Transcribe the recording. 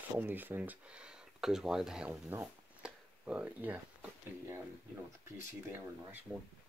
Film these things because why the hell not? But yeah, got the you know, the PC there in rest mode.